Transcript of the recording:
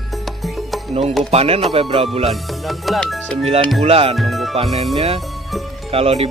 Nunggu panen sampai berapa bulan? 9 bulan. 9 bulan nunggu panennya. Kalau di